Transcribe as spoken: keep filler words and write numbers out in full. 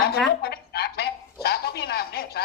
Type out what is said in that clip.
คะ แม่สาบ่มีน้ำเนี่ยสา